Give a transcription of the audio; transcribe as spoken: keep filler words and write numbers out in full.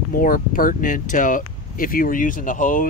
More pertinent to if you were using the hose.